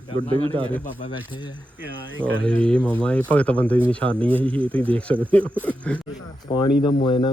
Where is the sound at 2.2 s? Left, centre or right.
Centre.